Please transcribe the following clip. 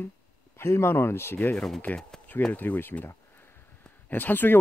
8만원씩에 여러분께 소개를 드리고 있습니다. 산속에.